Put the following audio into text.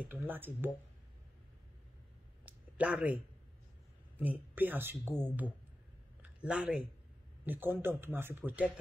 Tó ń láti gbọ́. Lára ẹ̀ ni pay as you go òbò, lára ẹ̀ ni condom tó máa fi protect.